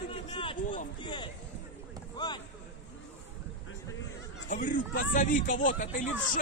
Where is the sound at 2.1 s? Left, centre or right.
Centre.